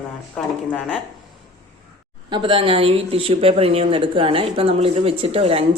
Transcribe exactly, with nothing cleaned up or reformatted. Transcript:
കാണിക്കുന്നതാണ്. അപ്പോൾ ദാ ഞാൻ ഈ ടിഷ്യൂ പേപ്പർ ഇനി ഒന്ന് എടുക്കുകയാണ്. ഇപ്പം നമ്മളിത് വെച്ചിട്ട് ഒരു അഞ്ച്.